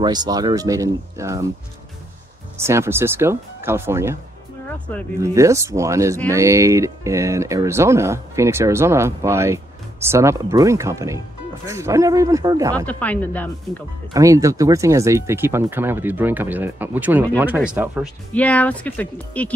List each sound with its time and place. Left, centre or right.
0.0 s speech: centre
2.5 s speech: centre
5.2 s speech: centre
12.7 s speech: centre
14.1 s speech: centre
18.3 s speech: centre